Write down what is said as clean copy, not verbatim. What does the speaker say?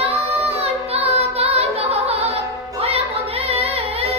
Ay aman.